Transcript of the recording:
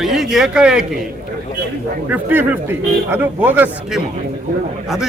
ಈಗ ಏಕಾಏಕಿ 50-50, ಅದು ಬೋಗಸ್ ಸ್ಕೀಮು ಅದು.